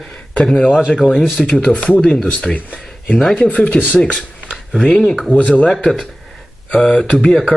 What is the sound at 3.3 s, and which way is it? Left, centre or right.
Speech, left.